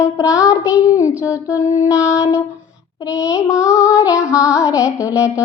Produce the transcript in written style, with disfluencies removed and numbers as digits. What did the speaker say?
ప్రార్థించుతున్నాను ప్రేమారహారతులతో.